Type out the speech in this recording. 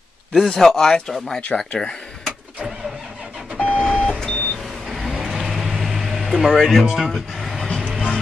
This is how I start my tractor. Get my radio on. Stupid.